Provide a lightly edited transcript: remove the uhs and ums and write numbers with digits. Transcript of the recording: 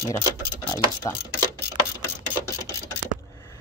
Mira, ahí está.